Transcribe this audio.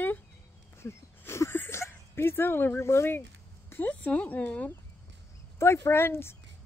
Peace out, everybody. Peace out. Bye, friends.